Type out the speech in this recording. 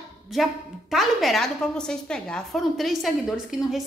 Já tá liberado para vocês pegar. Foram 3 seguidores que não receberam.